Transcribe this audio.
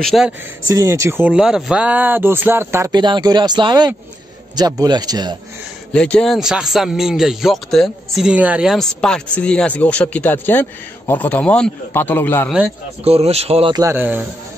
Ko'rinishlar, сиденье чехол lar va do'stlar, torpedani ko'ryapsizlarmi? Jab bo'lakcha. Lekin shaxsan menga yoqdi. Сиденье lari ham Spark сиденье siga o'xshab ketadigan. Orqa tomon потолок larni ko'rinish holatlari.